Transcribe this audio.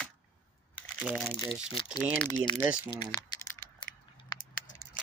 And there's some candy in this one.